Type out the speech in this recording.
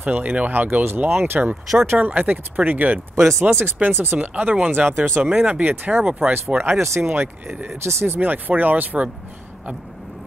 Let you know how it goes long term. Short term, I think it's pretty good, but it's less expensive than some of the other ones out there, so it may not be a terrible price for it. I just seem like, it just seems to me like $40 for a